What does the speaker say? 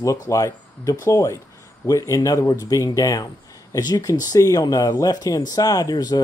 Look like deployed, in other words, being down. As you can see on the left-hand side, there's a